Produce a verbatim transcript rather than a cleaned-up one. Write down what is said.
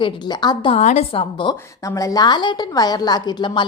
കേട്ടിട്ടില്ല, അതാണ് സംഭവം. നമ്മളെ ലാലേട്ടൻ വൈറലാക്കിയിട്ടുള്ള.